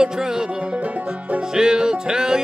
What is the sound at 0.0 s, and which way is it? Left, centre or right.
Music, centre.